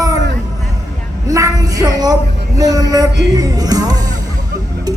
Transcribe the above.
นั่งสงบ1 นาที